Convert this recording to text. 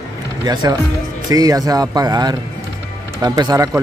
Ya se va, sí, ya se va a apagar. Va a empezar a